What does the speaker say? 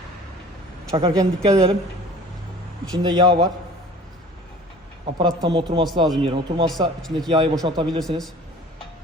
Çakarken dikkat edelim. İçinde yağ var. Aparat tam oturması lazım yerine. Oturmazsa içindeki yağı boşaltabilirsiniz.